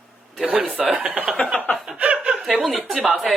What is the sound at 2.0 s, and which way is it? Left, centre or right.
Chuckle, right.